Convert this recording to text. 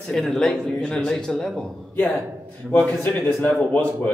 In a later level. Yeah. Well, considering this level was worked.